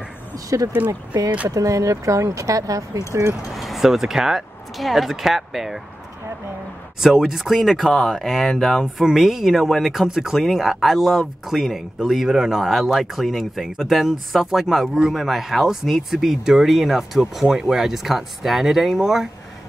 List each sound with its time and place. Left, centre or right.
0.5 s speech: right
3.1 s speech: right
3.5 s speech: centre
7.0 s speech: centre